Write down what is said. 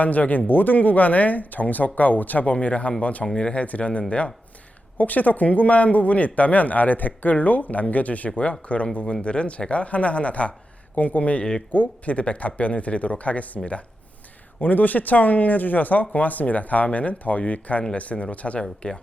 전반적인 모든 구간의 정석과 오차 범위를 한번 정리를 해드렸는데요. 혹시 더 궁금한 부분이 있다면 아래 댓글로 남겨주시고요. 그런 부분들은 제가 하나하나 다 꼼꼼히 읽고 피드백 답변을 드리도록 하겠습니다. 오늘도 시청해주셔서 고맙습니다. 다음에는 더 유익한 레슨으로 찾아올게요.